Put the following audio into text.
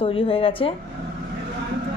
তৈরি হয়ে গেছে।